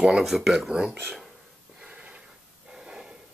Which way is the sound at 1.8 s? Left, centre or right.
Centre.